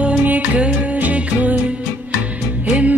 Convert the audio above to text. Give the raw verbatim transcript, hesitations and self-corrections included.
Premier que j'ai cru.